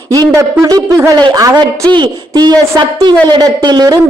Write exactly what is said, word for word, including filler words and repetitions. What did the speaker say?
இந்த பிடிப்புகளை அகற்றி தீய சக்திகளிடத்தில் இருந்து.